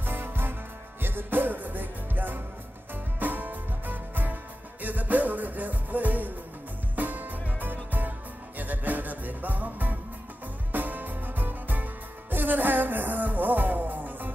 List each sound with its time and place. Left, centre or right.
0.0 s music: right